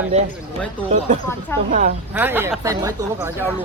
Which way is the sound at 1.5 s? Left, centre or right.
Centre.